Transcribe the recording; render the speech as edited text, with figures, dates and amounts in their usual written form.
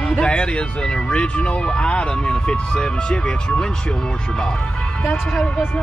That is an original item in a 57 Chevy. It's your windshield washer bottle. That's why it wasn't.